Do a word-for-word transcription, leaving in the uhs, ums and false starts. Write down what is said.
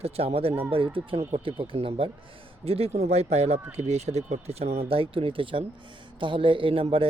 হচ্ছে আমাদের number, YouTube channel কর্তৃপক্ষের নাম্বার। যদি কোনো ভাই পায়েল আপুকে বিয়ে শাদী করতে চান, ওনার দায়িত্ব নিতে চান, তাহলে এই নাম্বারে।